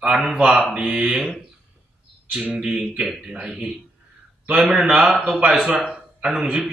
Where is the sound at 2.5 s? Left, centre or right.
Centre.